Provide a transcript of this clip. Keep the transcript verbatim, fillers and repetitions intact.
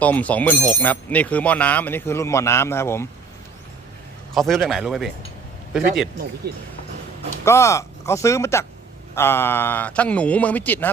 ต้มสองหมื่นหกนะครับ นี่คือหม้อน้ำอันนี้คือรุ่นหม้อน้ำนะครับผม เขาซื้อมาจากไหนรู้ไหมพี่ พิจิตร หนูพิจิตร ก็เขาซื้อมาจากอ่าช่างหนูเมืองพิจิตรนะครับ